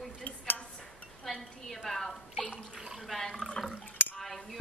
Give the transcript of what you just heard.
We've discussed plenty about things to prevent, and I knew.